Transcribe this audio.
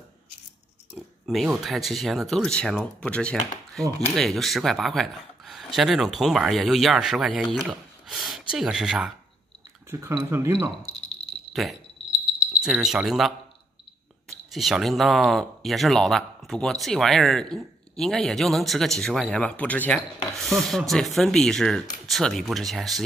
没有太值钱的，都是乾隆，不值钱，一个也就10块8块的。像这种铜板也就10-20块钱一个。这个是啥？这看着像铃铛。对，这是小铃铛。这小铃铛也是老的，不过这玩意儿应该也就能值个几十块钱吧，不值钱。这分币是彻底不值钱，时间。